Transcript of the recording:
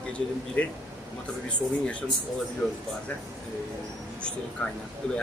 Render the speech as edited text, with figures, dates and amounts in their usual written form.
Gecenin biri ama tabii bir sorun yaşamış olabiliyoruz bazen. Müşteri kaynaklı veya